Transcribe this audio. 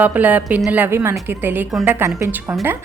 లోపల పిన్నులు అవి మనకి తెలియకుండా కనిపించకుండా.